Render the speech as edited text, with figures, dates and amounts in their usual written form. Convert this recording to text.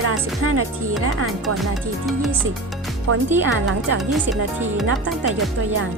ลา 15 นาที และอ่านก่อนนาทีที่ 20 ผลที่อ่านหลังจาก 20 นาที นับตั้งแต่หยดตัวอย่าง